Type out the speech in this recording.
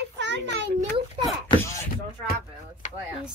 I found my new pet. Don't drop it. Let's play.